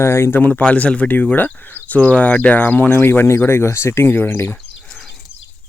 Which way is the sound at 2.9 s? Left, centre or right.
Left.